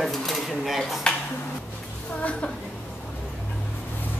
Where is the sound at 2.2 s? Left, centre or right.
Left.